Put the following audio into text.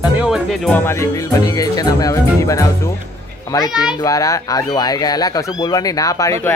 તનીઓ વચ્ચે જો અમારી એક રીલ બની ગઈ છે અને અમે હવે બીજી બનાવશું અમારી ટીમ દ્વારા. આ જો આવી ગયા. કશું બોલવાની ના પાડી તો.